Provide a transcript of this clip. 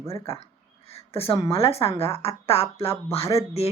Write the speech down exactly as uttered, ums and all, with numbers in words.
बरं का. तसं मला सांगा, आत्ता आपला भारत देश.